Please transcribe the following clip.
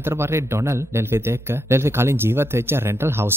අතරවාරේ Donald ඩෙල්ෆිත් එක්ක Delphi කලින් ජීවත් වෙච්ච රෙන්ටල් හවුස්.